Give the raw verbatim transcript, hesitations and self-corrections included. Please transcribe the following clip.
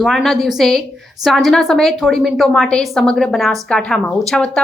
બુધવારના દિવસે સાંજના સમયે થોડી મિનિટો માટે સમગ્ર બનાસકાંઠામાં ઓછા વત્તા.